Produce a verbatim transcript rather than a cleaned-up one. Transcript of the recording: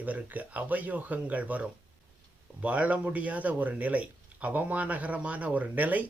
இவருக்கு அவயோகங்கள் வரும். வாழ முடியாத ஒரு நிலை, அவமானகரமான ஒரு நிலை.